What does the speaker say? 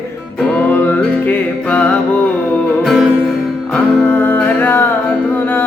বলকে পাবো? আরাধনা।